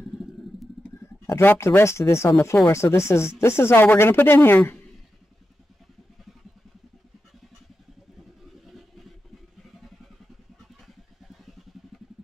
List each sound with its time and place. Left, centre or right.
1.0 s speech: left
11.2 s vehicle: centre